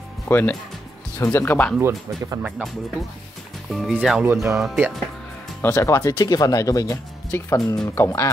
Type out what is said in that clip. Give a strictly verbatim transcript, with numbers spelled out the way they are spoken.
Quên đấy, hướng dẫn các bạn luôn về cái phần mạch đọc Bluetooth cùng video luôn cho tiện. Nó sẽ các bạn sẽ trích cái phần này cho mình nhé, trích phần cổng A.